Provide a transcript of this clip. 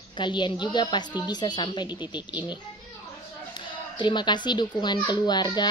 Kalian juga pasti bisa sampai di titik ini. Terima kasih dukungan keluarga.